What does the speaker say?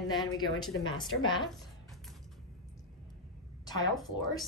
And then we go into the master bath, tile floors.